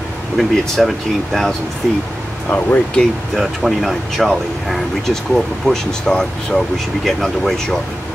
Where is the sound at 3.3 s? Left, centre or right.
Centre.